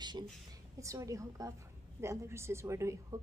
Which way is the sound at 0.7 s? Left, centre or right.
Centre.